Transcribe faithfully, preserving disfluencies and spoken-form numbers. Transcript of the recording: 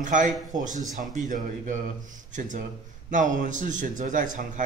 开或是常闭的一个选择。那我们是选择在常开。